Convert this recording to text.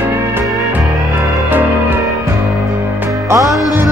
A little.